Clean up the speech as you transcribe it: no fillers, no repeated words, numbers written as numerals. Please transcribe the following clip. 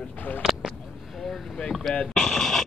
Born to make bad.